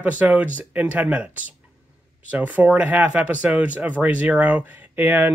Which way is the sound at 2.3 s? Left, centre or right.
Centre.